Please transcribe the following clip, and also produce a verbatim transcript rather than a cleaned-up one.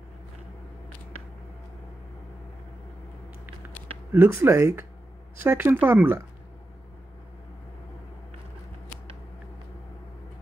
Looks like section formula.